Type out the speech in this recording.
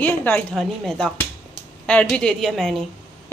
ये राजधानी मैदा ऐड भी दे दिया मैंने।